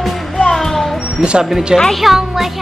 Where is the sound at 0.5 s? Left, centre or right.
Centre.